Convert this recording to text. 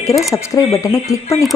இருக்கிற சப்ஸ்கிரைப் பட்டனை கிளிக் பண்ணிக்கோங்க.